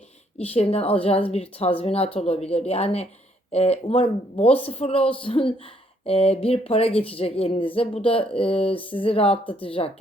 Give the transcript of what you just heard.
İş yerinden alacağınız bir tazminat olabilir. Yani umarım bol sıfırlı olsun, bir para geçecek elinize. Bu da sizi rahatlatacak.